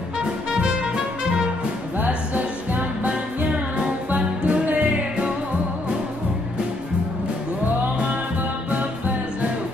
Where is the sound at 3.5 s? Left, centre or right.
Right.